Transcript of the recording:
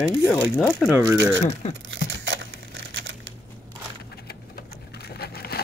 Man, you got like nothing over there.